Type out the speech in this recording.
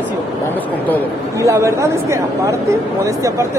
Vamos con todo. Y la verdad es que aparte, modestia aparte,